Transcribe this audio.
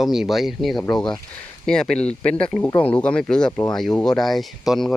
มีใบนี่ครับเราก็เนี่ยเป็นรักลูกร่องลูกก็ไม่เปลือกเพราะอายุก็ได้ต้นก็